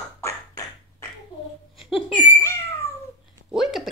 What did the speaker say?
Uy, qué.